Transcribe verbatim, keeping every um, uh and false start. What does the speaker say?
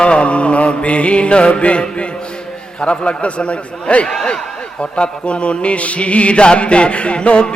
নবী নবী। খারাপ লাগতেছে নাকি? এই হঠাৎ কোন নিশিরাতে নবী।